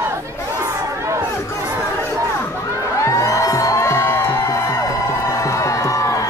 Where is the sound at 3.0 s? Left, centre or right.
Left.